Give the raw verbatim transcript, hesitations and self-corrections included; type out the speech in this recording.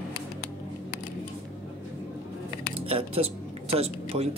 Uh, test, test point.